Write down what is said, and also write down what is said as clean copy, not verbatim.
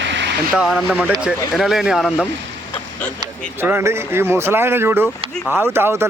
ఎంత ఆనందం అంటే ఎనలేని ఆనందం. చూడండి ఈ ముసలాయన చూడు, ఆగుతా ఆగుతా.